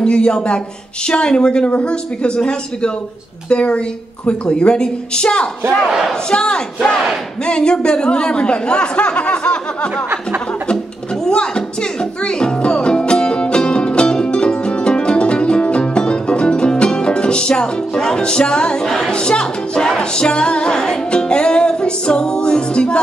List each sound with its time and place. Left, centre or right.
0.0 s speech: left
5.9 s speech: centre
6.3 s speech: left
11.2 s music: left
18.9 s speech: centre
19.1 s speech: left